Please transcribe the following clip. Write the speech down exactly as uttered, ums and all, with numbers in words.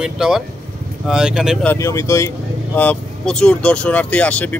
Tower. এখানে নিয়মিতই প্রচুর দর্শনার্থী আসে।